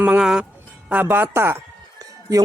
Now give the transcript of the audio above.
Mga bata. Yung